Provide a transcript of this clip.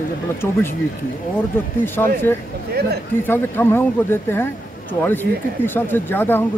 मतलब 24 वीक की। और जो 30 साल से कम है उनको देते हैं 44 वीक की, 30 साल से ज़्यादा उनको।